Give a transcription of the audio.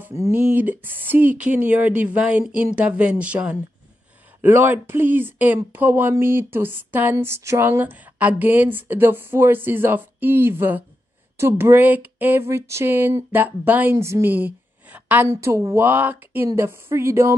Need, seeking your divine intervention. Lord, please empower me to stand strong against the forces of evil, to break every chain that binds me, and to walk in the freedom.